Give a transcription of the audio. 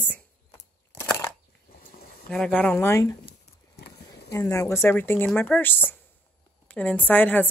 That I got online. And that was everything in my purse. And inside has